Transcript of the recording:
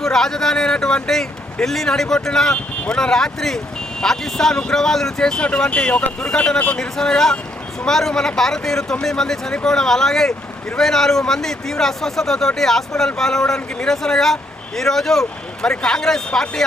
రాజధాని అయినటువంటి ఢిల్లీ నడిబొడ్డున మొన్న రాత్రి పాకిస్తాన్ ఉగ్రవాదులు చేసినటువంటి ఒక దుర్ఘటనకు నిరసనగా సుమారు మన భారతీయులు 9 మంది చనిపోవడం, అలాగే 24 మంది తీవ్ర అస్వస్థతతోటి హాస్పిటల్ పాలవడానికి నిరసనగా ఈరోజు మరి కాంగ్రెస్ పార్టీ.